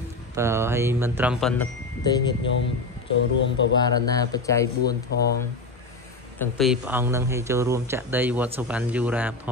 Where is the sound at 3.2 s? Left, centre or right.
Left.